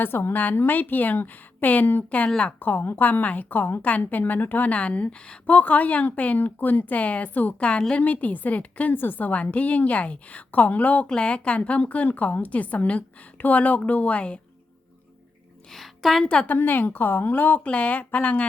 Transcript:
ประสงค์นั้นไม่เพียงเป็นแกนหลักของความหมายของการเป็นมนุษย์เท่านั้น พวกเขายังเป็นกุญแจสู่การเลื่อนมิติเสด็จขึ้นสู่สวรรค์ที่ยิ่งใหญ่ของโลกและการเพิ่มขึ้นของจิตสำนึกทั่วโลกด้วย การจัดตำแหน่งของโลกและพลังงาน